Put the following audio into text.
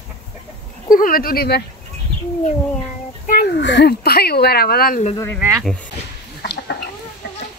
Kuhu me tulime? Pajuvärava tallu tulime, jah?